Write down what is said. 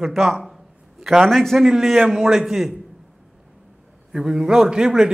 இருக்கட்டும், கனெக்ஷன் இல்லையே மூளைக்கு. இப்போ இவங்களாம் ஒரு டியூப்லைட்.